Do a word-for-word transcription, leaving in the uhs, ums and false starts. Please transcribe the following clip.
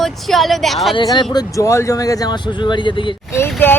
চলো দেখাচ্ছি। আমাদের এখানে পুরো জল জমে গেছে আমার শ্বশুর বাড়ি যেতে গিয়ে। এই দেখ।